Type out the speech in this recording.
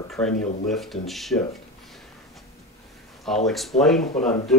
Cranial lift and shift. I'll explain what I'm doing.